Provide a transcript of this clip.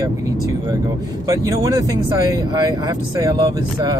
We need to go. But you know, one of the things I have to say I love is.